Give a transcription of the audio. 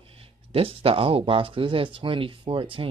This is the old box because it says 2014.